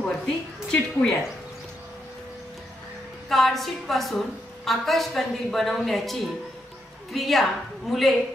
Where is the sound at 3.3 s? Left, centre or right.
Centre.